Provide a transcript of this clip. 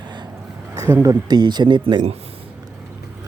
เครื่องดนตรีชนิดหนึ่ง